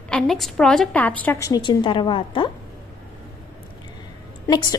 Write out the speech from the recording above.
And next project abstraction ఇచ్చిన తర్వాత next.